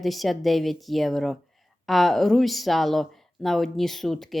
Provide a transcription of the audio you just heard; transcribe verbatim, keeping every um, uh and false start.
п'ятдесят дев'ять євро, а Руйсало на одні сутки.